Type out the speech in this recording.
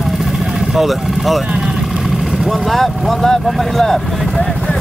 Hold it, hold it. One lap, one lap, how many laps?